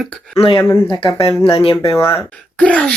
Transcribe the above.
No ja bym taka pewna nie była. Grażyna.